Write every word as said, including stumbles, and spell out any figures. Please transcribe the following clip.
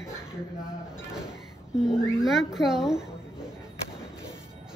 Murkrow.